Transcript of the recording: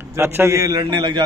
अच्छा ये लड़ने लग जाते।